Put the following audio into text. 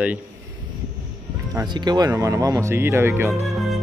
Ahí. Así que bueno, hermano, vamos a seguir a ver qué onda.